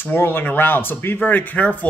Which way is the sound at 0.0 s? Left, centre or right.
Left.